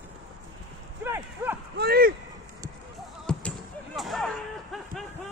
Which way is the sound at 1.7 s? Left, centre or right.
Right.